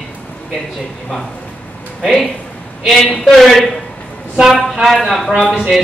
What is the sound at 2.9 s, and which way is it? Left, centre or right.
Speech, centre.